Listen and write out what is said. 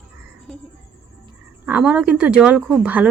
আমারও কিন্তু জল খুব ভালো।